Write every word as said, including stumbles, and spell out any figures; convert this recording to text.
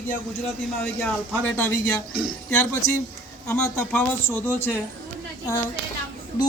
ગયા, ગુજરાતીમાં આવી ગયા, આલ્ફાબેટ આવી ગયા. ત્યાર પછી આમાં તફાવત શોધો છે. અ, દૂર.